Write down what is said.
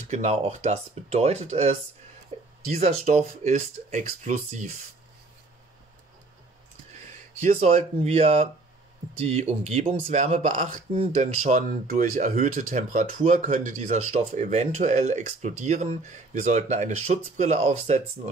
Genau auch das bedeutet es. Dieser Stoff ist explosiv. Hier sollten wir die Umgebungswärme beachten, denn schon durch erhöhte Temperatur könnte dieser Stoff eventuell explodieren. Wir sollten eine Schutzbrille aufsetzen.